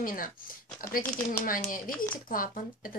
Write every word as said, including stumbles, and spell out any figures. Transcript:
Именно. Обратите внимание, видите клапан? Это